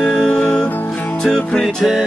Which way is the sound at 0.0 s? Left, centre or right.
Centre.